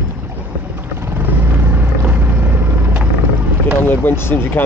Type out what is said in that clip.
Get on the winch as soon as you can.